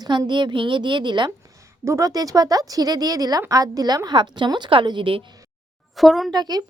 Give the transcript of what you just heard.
মাঝখান দিয়ে ভেঙে দিয়ে দিলাম। দুটো তেজপাতা ছিঁড়ে দিয়ে দিলাম আর দিলাম হাফ চামচ কালো জিরে। ফোড়নটাকে।